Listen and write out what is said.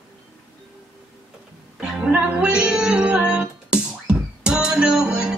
When I'm with you, I don't know what.